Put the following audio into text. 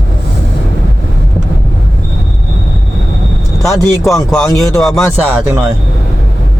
สถานที่กว้างขวางอยู่แต่ว่ามาช้าจังหน่อย